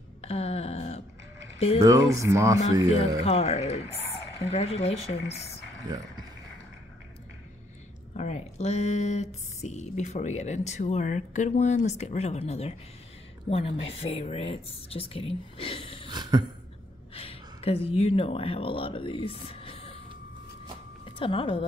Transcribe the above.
Bills Mafia cards. Congratulations. Yeah. All right, let's see. Before we get into our good one, let's get rid of another one of my favorites. Just kidding. Because you know I have a lot of these. It's an auto, though.